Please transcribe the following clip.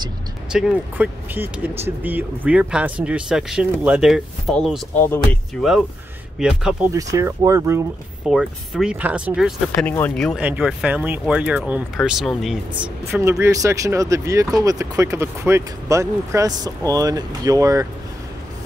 Seat. Taking a quick peek into the rear passenger section, leather follows all the way throughout. We have cup holders here or room for 3 passengers depending on you and your family or your own personal needs. From the rear section of the vehicle with a quick button press on your